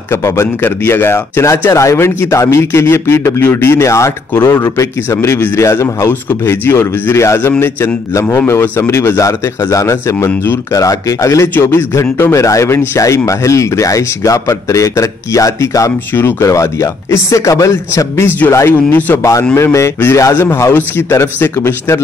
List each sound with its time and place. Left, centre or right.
0.1 s speech: left
10.2 s speech: left
10.7 s speech: left
16.1 s speech: left
18.9 s speech: left
19.5 s speech: left